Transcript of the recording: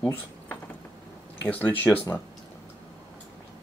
Вкус, если честно.